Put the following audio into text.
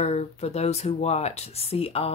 For those who watch, see all.